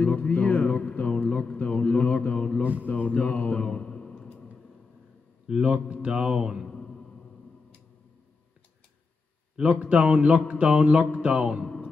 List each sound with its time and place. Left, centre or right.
0.0 s speech: left
2.6 s speech: right
2.9 s a man's voice: left; by 4.3 s centre
5.5 s a man's voice: centre
6.0 s music: centre
6.7 s a sound: centre
9.6 s a man's voice: right